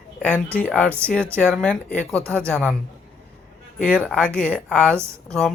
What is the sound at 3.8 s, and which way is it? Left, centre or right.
Speech, centre.